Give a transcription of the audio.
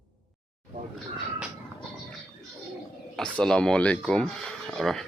আসসালামু আলাইকুম।